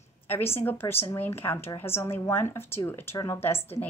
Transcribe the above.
Every single person we encounter has only one of two eternal destinations.